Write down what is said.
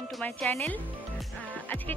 To my channel. আজকে।